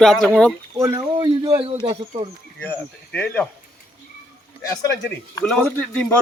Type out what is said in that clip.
ও না, ওই গাছের তোর। ডিম।